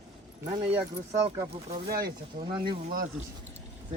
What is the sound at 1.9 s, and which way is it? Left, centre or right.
Speech, right.